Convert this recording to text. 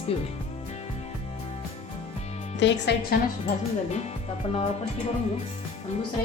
होईल. ते एक साईड छान अशी भाजून झाली, तर आपण पलटी करून घेऊ आणि दुसऱ्या.